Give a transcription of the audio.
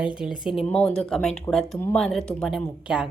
ತಿಳಿಸಿ. ನಿಮ್ಮ ಒಂದು ಕಮೆಂಟ್ ಕೂಡ ತುಂಬ ಅಂದರೆ ತುಂಬಾ ಮುಖ್ಯ.